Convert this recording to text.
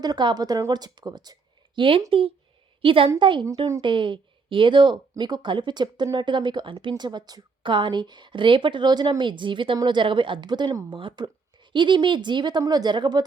కాబోతున్నారని కూడా చెప్పుకోవచ్చు. ఏంటి ఇదంతా ఇంటుంటే ఏదో మీకు కలిపి చెప్తున్నట్టుగా మీకు అనిపించవచ్చు. కానీ రేపటి రోజున మీ జీవితంలో జరగబోయే అద్భుతమైన మార్పులు, ఇది మీ జీవితంలో జరగబోతున్న.